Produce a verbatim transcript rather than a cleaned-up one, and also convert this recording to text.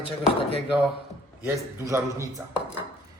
Czegoś takiego jest duża różnica.